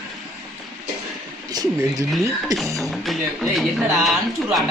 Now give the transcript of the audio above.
நெஞ்சுண்ணி. ஏய், என்னடா அனுப்பிச்சுடுறான்டா.